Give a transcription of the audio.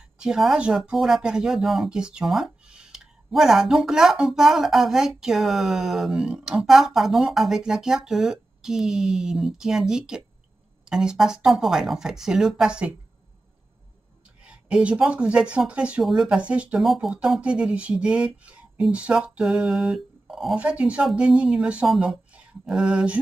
tirage pour la période en question. Hein. Voilà, donc là, on parle avec, on part, pardon, avec la carte qui indique un espace temporel, en fait, c'est le passé. Et je pense que vous êtes centré sur le passé, justement, pour tenter d'élucider une sorte, en fait, une sorte d'énigme sans nom.